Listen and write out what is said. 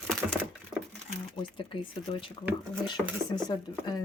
Ось такий судочок вийшов 800.